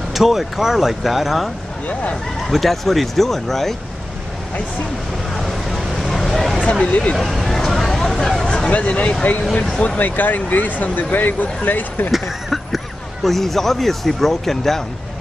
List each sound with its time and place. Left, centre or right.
0.1 s speech: centre
2.5 s speech: centre
5.4 s vehicle: centre
6.6 s speech: left
7.2 s vehicle: centre
8.5 s speech: left
12.1 s speech: centre